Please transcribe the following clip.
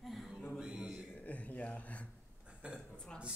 Will be Yeah.